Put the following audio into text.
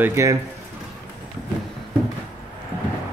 Again.